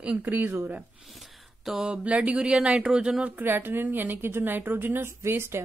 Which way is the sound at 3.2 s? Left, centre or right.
Right.